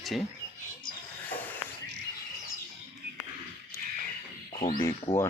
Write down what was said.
খুবই কুয়াশা।